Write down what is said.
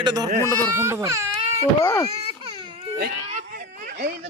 এটা ধর, ফোনটা ধর, ফোনটা ধর। ও। এই।